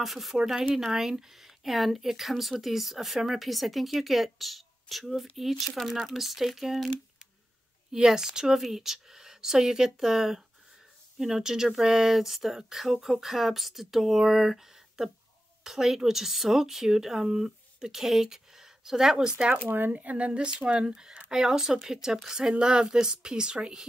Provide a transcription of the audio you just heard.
Off of $4.99, and it comes with these ephemera pieces. I think you get two of each, if I'm not mistaken. Yes, two of each. So you get the, you know, gingerbreads, the cocoa cups, the door, the plate, which is so cute, the cake. So that was that one. And then this one I also picked up because I love this piece right here.